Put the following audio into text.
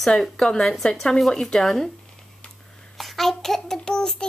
So, go on then. So tell me what you've done. I put the balls.